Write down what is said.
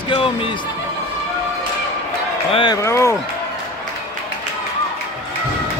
Go, Mist. Ouais, bravo.